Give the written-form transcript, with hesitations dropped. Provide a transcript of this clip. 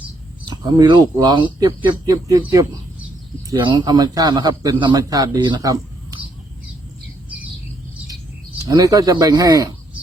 เขามีลูกร้องเจี๊ยบเจี๊ยบเจี๊ยบเจี๊ยบเจี๊ยบ เสียงธรรมชาตินะครับ เป็นธรรมชาติดีนะครับ อันนี้ก็จะแบ่งให้